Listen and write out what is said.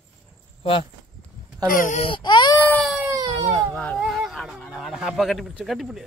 வா, ஹலோ, வாடா வாடா வாடா. அப்பா கட்டி பிடிச்சி, கட்டி பிடி.